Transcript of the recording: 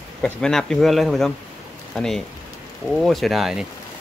ກໍຊິໄປນັບຢູ່ເຮືອນເລີຍທ່ານຜູ້ຊົມ. ອັນນີ້ ໂອ້ ເສຍດາຍນີ້.